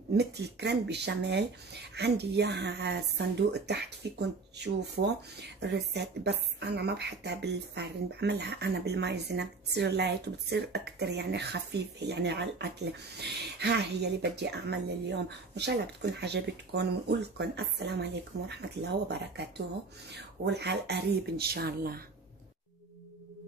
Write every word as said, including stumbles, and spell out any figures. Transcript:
مثل crème béchamel، عندي إياها على الصندوق تحت، فيكم تشوفوا ال recette. بس أنا ما بحطها بالفرن، بعملها أنا بالمايزينا، بتصير light وبتصير أكتر يعني خفيفة يعني على الأكل. ها هي اللي بدي اعمل اليوم، وان شاء الله بتكون عجبتكم، ونقول لكم السلام عليكم ورحمة الله وبركاته، وعلى القريب ان شاء الله.